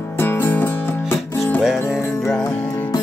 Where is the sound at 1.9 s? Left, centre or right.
Centre.